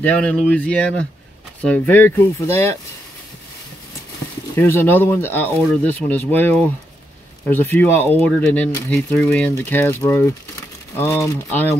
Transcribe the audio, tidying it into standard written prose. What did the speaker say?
Down in Louisiana. So very cool for that. Here's another one. I ordered this one as well. There's a few I ordered, and then he threw in the Kasbro. I am